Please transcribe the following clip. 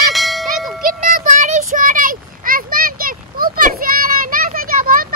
देखो कितना बारिश हो रही, आसमान के ऊपर से आ रहा है ना सजा बहुत।